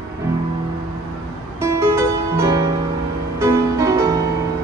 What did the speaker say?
(no speech)